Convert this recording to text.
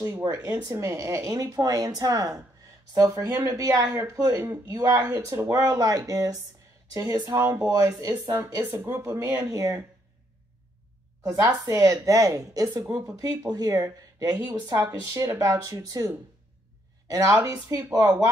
Were intimate at any point in time. So for him to be out here putting you out here to the world like this, to his homeboys, it's a group of men here. Because I said they. It's a group of people here that he was talking shit about you too. And all these people are